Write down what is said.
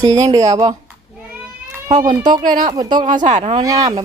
สียังเดือบ่ พอฝนตกเลยเนาะฝนตกเอาสาดเอาย่าม